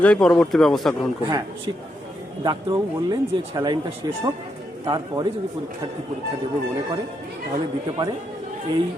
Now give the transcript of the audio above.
পরবর্তী ব্যবস্থা গ্রহণ করবে। হ্যাঁ, ডাক্তারবাবু বললেন যে স্যালাইনটা শেষ হোক, তারপরে যদি পরীক্ষার্থী পরীক্ষা দেবো মনে করে তাহলে দিতে পারে। এই।